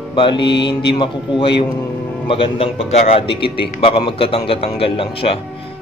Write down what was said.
Bali, hindi makukuha yung magandang pagkakadikit eh. Baka magkatanggal-tanggal lang siya.